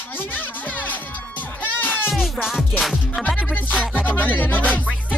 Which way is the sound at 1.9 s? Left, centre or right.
Centre.